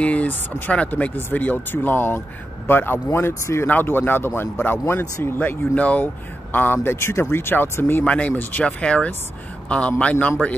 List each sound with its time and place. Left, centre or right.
0.0 s speech: centre
8.0 s speech: centre